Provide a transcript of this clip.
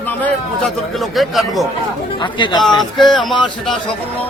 নামে 75 kilo cake কাটবো। আজকে আমার সেটা স্বপ্ন।